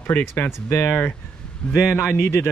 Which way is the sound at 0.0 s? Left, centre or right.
Left.